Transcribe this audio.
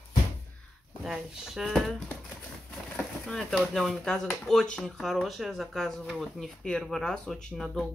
Дальше. Ну, это вот для унитаза очень хорошая. Заказываю вот не в первый раз. Очень надолго.